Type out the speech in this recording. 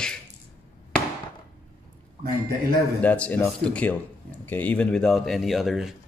9, 10, 11. That's enough to kill. Yeah. Okay, even without any other.